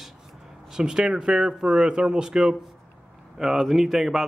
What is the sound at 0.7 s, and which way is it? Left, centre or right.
Speech, centre.